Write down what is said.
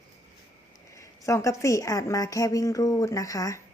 2 กับ 4 อาจมาแค่วิ่งรูดนะคะ